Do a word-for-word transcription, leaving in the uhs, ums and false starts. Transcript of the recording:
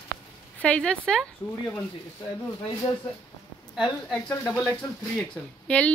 Sizes sir? Suryavanshi ಇದು sizes L, X L, double X L, three X L. L.